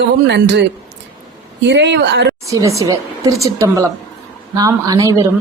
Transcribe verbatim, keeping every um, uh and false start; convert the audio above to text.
மிகவும் நன்று. இறை அரு சிவ சிவ. திருச்சிற்றம்பலம். நாம் அனைவரும்.